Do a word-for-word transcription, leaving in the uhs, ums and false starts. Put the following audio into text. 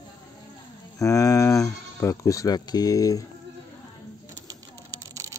Nah, bagus lagi.